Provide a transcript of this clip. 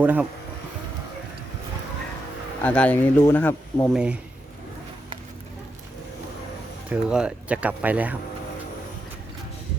นะครับ อาการอย่างนี้รู้นะครับ โมเม เธอก็จะกลับไปแล้วครับ